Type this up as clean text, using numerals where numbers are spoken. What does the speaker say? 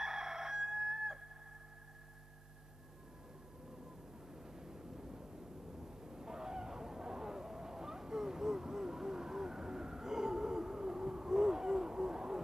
(no speech)